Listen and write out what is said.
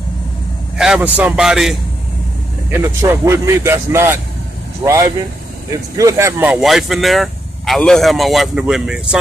Having somebody in the truck with me that's not driving, it's good having my wife in there. I love having my wife in there with me.